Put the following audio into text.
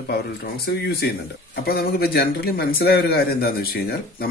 Power electronics use ചെയ്യുന്നുണ്ട്. അപ്പൊ നമുക്കിപ്പോ ജനറലി മനസ്സിലായ ഒരു കാര്യം എന്താണെന്ന് വെച്ച് കഴിഞ്ഞാൽ,